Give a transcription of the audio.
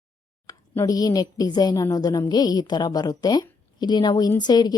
ನೋಡಿ, ಈ neck design ಅನ್ನೋದು ನಮಗೆ ಈ ಥರ ಬರುತ್ತೆ. ಇಲ್ಲಿ ನಾವು ಇನ್ಸೈಡ್ಗೆ.